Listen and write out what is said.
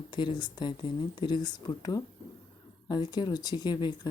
ತಿರುಗಿಸ್ತಾ ಇದ್ದೀನಿ. ತಿರುಗಿಸ್ಬಿಟ್ಟು ಅದಕ್ಕೆ ರುಚಿಗೆ.